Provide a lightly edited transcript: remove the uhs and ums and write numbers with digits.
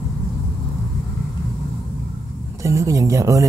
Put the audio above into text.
Thấy nước dần dần ưa.